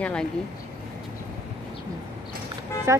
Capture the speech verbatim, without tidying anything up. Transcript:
Lagi. So.